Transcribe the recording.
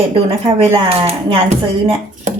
ดูนะคะ เวลางานซื้อเนี่ย